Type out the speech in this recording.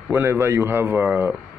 Whenever you have a